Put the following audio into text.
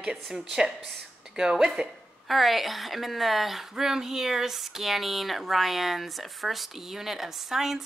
Get some chips to go with it. All right, I'm in the room here scanning Ryan's first unit of science.